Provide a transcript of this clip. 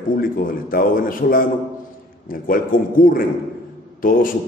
Públicos del Estado venezolano, en el cual concurren todos sus